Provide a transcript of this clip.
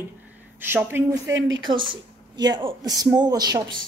Shopping with them because, yeah, the smaller shops.